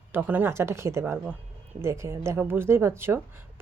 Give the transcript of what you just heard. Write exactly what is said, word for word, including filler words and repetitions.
তখন আমি আচারটা খেতে পারবো। দেখে দেখো, বুঝতেই পারছো।